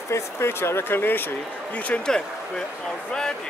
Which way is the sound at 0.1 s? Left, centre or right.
Left.